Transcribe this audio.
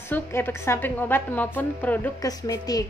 Efek samping obat maupun produk kosmetik.